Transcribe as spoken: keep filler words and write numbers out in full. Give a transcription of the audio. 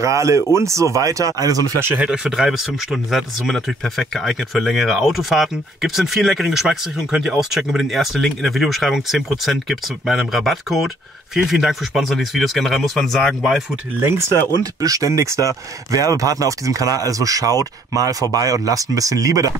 Und so weiter. Eine so eine Flasche hält euch für drei bis fünf Stunden satt, ist somit natürlich perfekt geeignet für längere Autofahrten. Gibt's in vielen leckeren Geschmacksrichtungen, könnt ihr auschecken über den ersten Link in der Videobeschreibung. zehn Prozent gibt's mit meinem Rabattcode. Vielen, vielen Dank für Sponsoren dieses Videos. Generell muss man sagen, YFood längster und beständigster Werbepartner auf diesem Kanal. Also schaut mal vorbei und lasst ein bisschen Liebe da.